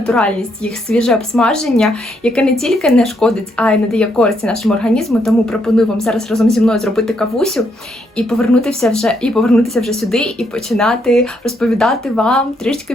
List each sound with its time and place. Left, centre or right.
0.0 s a woman's voice: centre